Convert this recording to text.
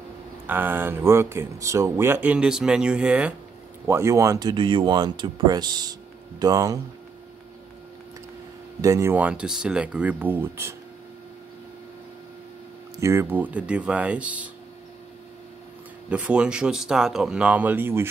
and working. So we are in this menu here. What you want to do, you want to press down, then you want to select reboot. You reboot the device. The phone should start up normally. We